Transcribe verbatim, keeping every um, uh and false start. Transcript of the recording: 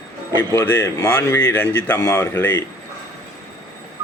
இப்போது மான்விழி ரஞ்சித் அம்மா அவர்களை.